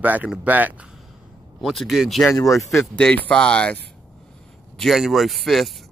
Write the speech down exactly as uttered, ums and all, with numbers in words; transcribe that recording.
Back in the back. Once again, January fifth, day five. January fifth.